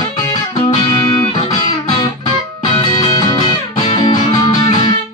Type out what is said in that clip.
(no speech)